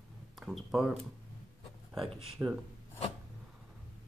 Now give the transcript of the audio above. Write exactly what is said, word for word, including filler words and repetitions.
Comes apart. Pack your shit.